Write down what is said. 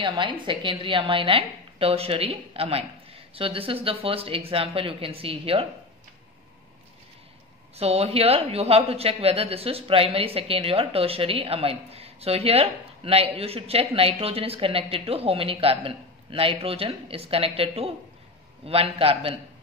Amine, secondary amine and tertiary amine. So this is the first example you can see here. So here you have to check whether this is primary, secondary or tertiary amine. So here you should check nitrogen is connected to how many carbon. Nitrogen is connected to one carbon.